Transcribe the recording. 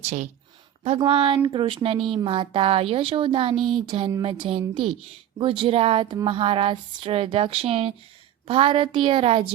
છે. ભગવાન કૃષ્ણની માતા યશોદાની જન્મ જયંતિ ગુજરાત, મહારાષ્ટ્ર, દક્ષિણ ભારતીય રાજ્ય.